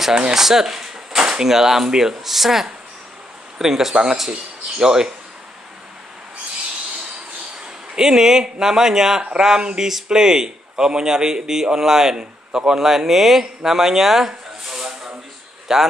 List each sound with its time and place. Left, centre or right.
0.3 s a man's voice: centre
7.9 s a man's voice: centre